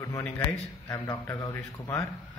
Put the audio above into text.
Good morning guys, I am Dr. Gaurish Kumar.